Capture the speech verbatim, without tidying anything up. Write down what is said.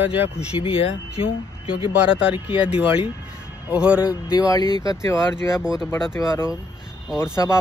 जो है खुशी भी है। क्यों? क्योंकि बारह तारीख की है दिवाली, और दिवाली का त्यौहार जो है बहुत बड़ा त्यौहार हो और सब।